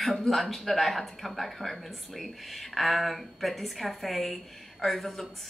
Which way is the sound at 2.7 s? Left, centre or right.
Centre.